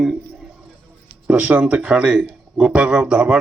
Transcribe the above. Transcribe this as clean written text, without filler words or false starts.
Prashant Khade, Gopalrao Dabhade.